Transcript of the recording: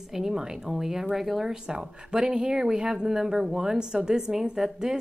Any mine, only a regular cell. But in here we have the number 1, so this means that this